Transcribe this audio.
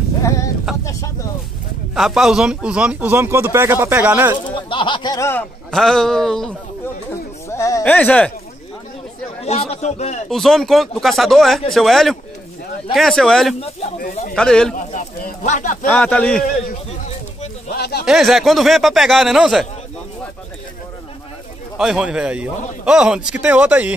É, não pode deixar não. Rapaz, os homens quando pegam é pra pegar, né? Da vaqueirama. Oh. Meu Deus do céu. Hein, Zé? Os homens do caçador, é? Seu Hélio? Quem é seu Hélio? Cadê ele? Ah, tá ali. Hein, Zé? Quando vem é pra pegar, né não, Zé? Olha o Rony, velho aí. Ô, Rony, diz que tem outro aí.